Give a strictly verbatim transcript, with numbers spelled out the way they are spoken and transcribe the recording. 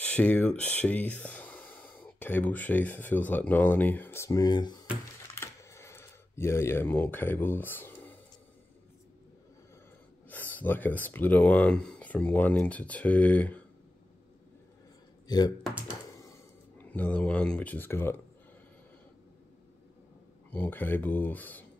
Shield, sheath, cable sheath, it feels like nylon-y, smooth. Yeah, yeah, more cables. It's like a splitter one from one into two. Yep. Another one which has got more cables.